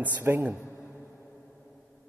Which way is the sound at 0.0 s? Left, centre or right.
Right.